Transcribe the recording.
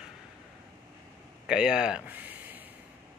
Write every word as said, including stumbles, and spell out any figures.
Kaya.